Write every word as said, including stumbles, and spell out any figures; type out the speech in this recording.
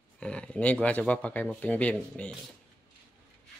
Nah, ini gua coba pakai moving beam nih.